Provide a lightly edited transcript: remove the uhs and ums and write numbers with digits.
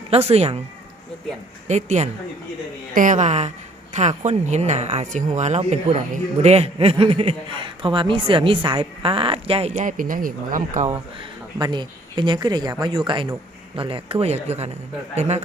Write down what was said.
เลาชื่อหยัง ยายเตียน ยายเตียน แต่ว่าถ้าคนเห็นหน้าอาจสิฮู้ว่าเลาเป็นผู้ใดบุเด้ เพราะว่ามีเสื้อมีสายป๊าดยายเป็นนางเอกหมอลำเก่าบัดนี้เป็นหยังคือได้อยากมาอยู่กับไอ้นกตอนแรกคือว่าอยากอยู่กับนั้นได้มา